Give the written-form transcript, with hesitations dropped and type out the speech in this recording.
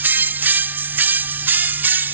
(no speech)